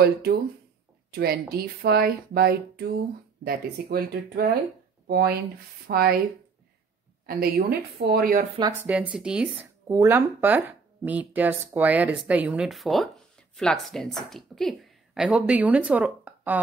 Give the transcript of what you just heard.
Equal to 25 by 2, that is equal to 12.5, and the unit for your flux density is coulomb per meter square is the unit for flux density. Okay, I hope the units are